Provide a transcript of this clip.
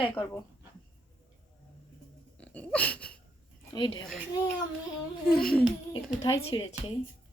করবো। এই ঢেবন এ কোথায় ছিঁড়েছে?